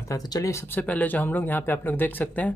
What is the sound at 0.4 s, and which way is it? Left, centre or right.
Speech, left.